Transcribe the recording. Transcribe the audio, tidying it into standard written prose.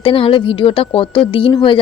নাহলে ভিডিওটা কত দিন হয়ে।